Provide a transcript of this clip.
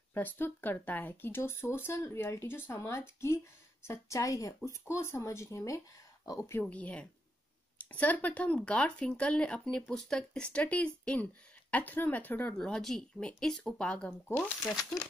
प्रस्तुत करता है कि जो सोशल रियलिटी, जो समाज की सच्चाई है, उसको समझने में उपयोगी है। सर्वप्रथम गारफिंकल ने अपनी पुस्तक स्टडीज इन एथनोमेथोडोलॉजी में इस उपागम को प्रस्तुत